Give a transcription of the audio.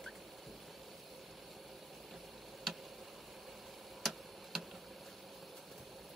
(no speech)